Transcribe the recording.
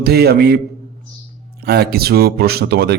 মধ্যেই আমি কিছু প্রশ্ন তোমাদের।